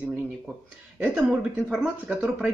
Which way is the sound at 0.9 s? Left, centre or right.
Centre.